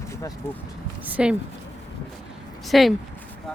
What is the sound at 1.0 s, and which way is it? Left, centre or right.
Speech, centre.